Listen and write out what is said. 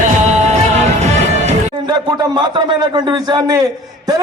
India కూటమి మాత్రమేనటువంటి విషయాన్ని.